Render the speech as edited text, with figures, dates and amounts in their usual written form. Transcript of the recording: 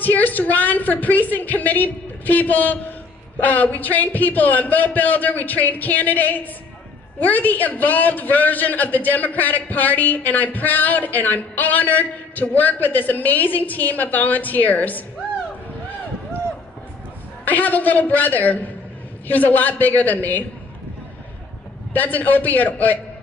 Volunteers to run for precinct committee people. We train people on VoteBuilder. We train candidates. We're the evolved version of the Democratic Party, and I'm proud and I'm honored to work with this amazing team of volunteers. I have a little brother who's a lot bigger than me. That's an opioid.